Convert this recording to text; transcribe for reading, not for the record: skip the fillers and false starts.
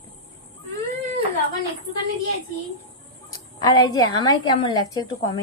লবণ একটুখানি দিয়েছি। আর এই যে আমায় কেমন লাগছে একটু কমেন্ট।